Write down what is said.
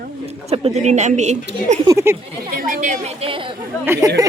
Siapa jadi nak ambil? Madam, madam, madam.